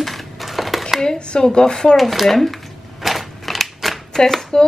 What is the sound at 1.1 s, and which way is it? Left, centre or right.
Speech, left.